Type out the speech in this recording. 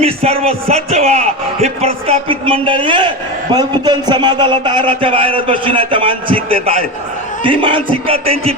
सर्व सज्ज व्हा. हे प्रस्थापित मंडळी बहुजन समाजाला दाराच्या बाहेर बसविण्याच्या मानसिकतेत आहे. ती मानसिकता त्यांची.